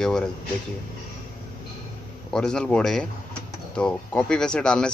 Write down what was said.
देखिए original board है ये। तो कॉपी वैसे डालने।